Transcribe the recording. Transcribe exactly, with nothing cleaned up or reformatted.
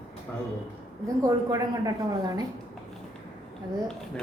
ഇതും കോഴിക്കോടൻ കൊണ്ടാട്ട മുളകാണേ. അത്.